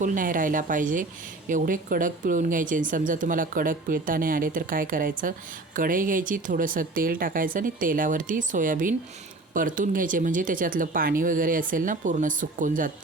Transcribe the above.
नाही राहायला पाहिजे, एवढे कडक पिळून घ्यायचे. समजा तुम्हाला कडक पिळता नाही आले तर काय करायचं, कढई घ्यायची, थोडंसं तेल टाकायचं आणि तेलावरती सोयाबीन परतून घ्यायचे, म्हणजे त्याच्यातलं पाणी वगैरे असेल ना पूर्ण सुकून जात.